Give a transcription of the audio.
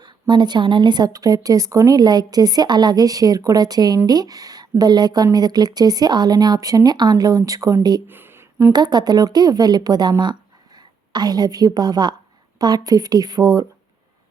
మన ఛానల్ని సబ్స్క్రైబ్ చేసుకొని లైక్ చేసి అలాగే షేర్ కూడా చేయండి. బెల్ ఐకాన్ మీద క్లిక్ చేసి ఆల్ అనే ఆప్షన్ని ఆన్లో ఉంచుకోండి. ఇంకా కథలోకి వెళ్ళిపోదామా? I love you బావా పార్ట్ 54.